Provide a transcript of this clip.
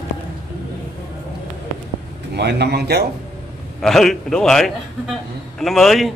Mời anh Năm ăn cháo. Ừ, đúng rồi. Anh Năm ơi.